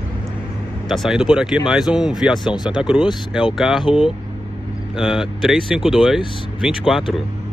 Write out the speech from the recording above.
Tá saindo por aqui mais um Viação Santa Cruz, é o carro 35224.